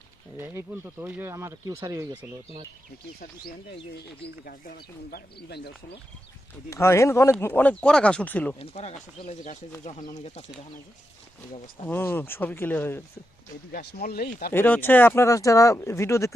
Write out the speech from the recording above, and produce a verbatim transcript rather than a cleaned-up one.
এই যে এই পর্যন্ত তো ওই যে আমার কিউসারি হয়ে গেছিল, তোমার এই কিউসার দিছে এখান থেকে, এই যে এই যে- এই যে গাছ দেওয়া কেমন বা- ই বান্ধা ছিল। হ্যাঁ, এখানে তো অনেক অনেক কড়া ঘাস উঠছিল। এন করা গাছ ছিল, এই যে গাছে যে যখন আমি গেতাছি তখন এই যে এই যে অবস্থা। হুম, সবই ক্লিয়ার হয়ে গেছে। এই গাছ মরলেই তারপরে এটা হচ্ছে আপনারা যারা ভিডিও দেখতে।